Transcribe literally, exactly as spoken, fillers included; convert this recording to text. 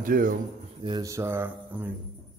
Do is, uh, let me.